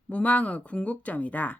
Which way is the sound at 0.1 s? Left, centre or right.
Left.